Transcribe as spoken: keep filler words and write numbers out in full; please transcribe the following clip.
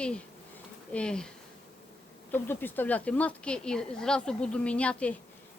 Е, то буду підставляти матки і зразу буду міняти.